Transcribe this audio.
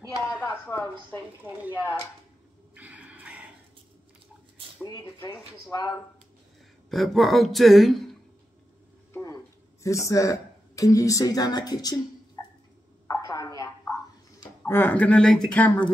Yeah, that's what I was thinking, yeah. We need a drink as well. But what I'll do is, can you see down that kitchen? I can, yeah. Right, I'm going to leave the camera.